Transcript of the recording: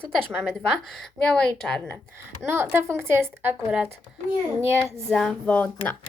Tu też mamy dwa, białe i czarne. No, ta funkcja jest akurat niezawodna.